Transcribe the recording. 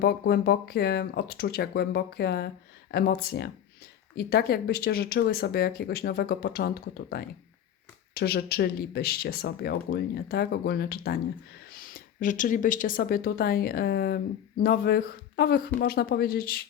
Głębokie odczucia, głębokie emocje. I tak jakbyście życzyły sobie jakiegoś nowego początku tutaj. Czy życzylibyście sobie ogólnie, tak? Ogólne czytanie. Życzylibyście sobie tutaj nowych, można powiedzieć,